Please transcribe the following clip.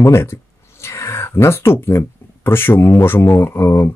Монети. Наступне, про що ми можемо.